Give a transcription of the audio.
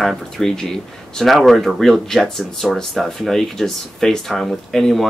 For 3G. So now we're into real Jetson sort of stuff. You know, you could just FaceTime with anyone.